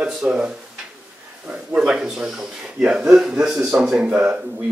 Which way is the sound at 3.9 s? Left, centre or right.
Centre.